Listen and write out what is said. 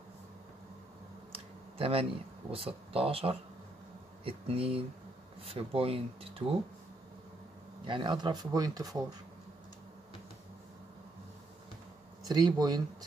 8 و16، 2 في 0.2، يعني أضرب في 0.4، 3.